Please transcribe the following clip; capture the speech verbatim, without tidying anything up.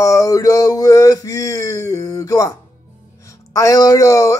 With you. Come on. I am a